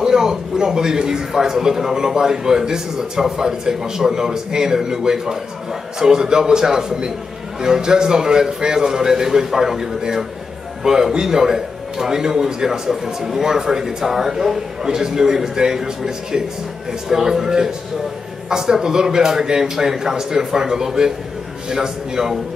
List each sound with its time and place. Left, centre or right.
0.0 s a man's voice: centre